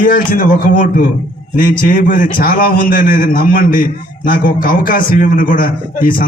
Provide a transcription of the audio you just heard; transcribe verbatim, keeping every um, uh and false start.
చేయాల్సింది ఒక ఓటు, నేను చేయబోయేది చాలా ఉంది అనేది నమ్మండి. నాకు ఒక అవకాశం ఇవ్వమని కూడా ఈ.